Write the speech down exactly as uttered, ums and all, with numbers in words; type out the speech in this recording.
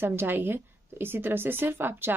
समझाई है। तो इसी तरह से सिर्फ आप चार।